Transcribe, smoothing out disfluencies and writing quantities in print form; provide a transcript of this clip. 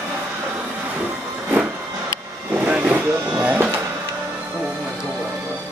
Đấy.